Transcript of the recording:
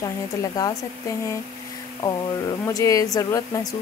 चाहें तो लगा सकते हैं। और मुझे ज़रूरत महसूस।